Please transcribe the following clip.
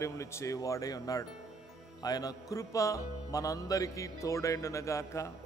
కార్యములు చేయువాడై ఉన్నాడు. ఆయన కృప మనందరికీ తోడైండునగాక.